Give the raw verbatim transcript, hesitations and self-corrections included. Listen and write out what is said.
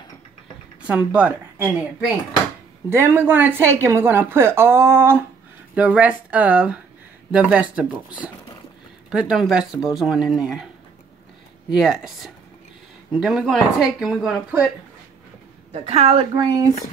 Some butter in there. Bam. Then we're gonna take and we're gonna put all the rest of the vegetables. Put them vegetables on in there. Yes. And then we're gonna take and we're gonna put the collard greens.